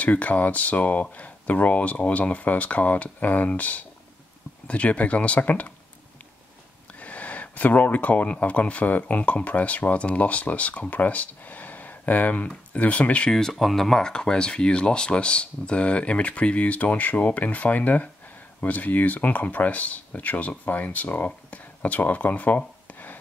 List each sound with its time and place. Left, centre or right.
0.0 s speech: left
7.0 s speech: left
13.3 s speech: centre; by 23.1 s left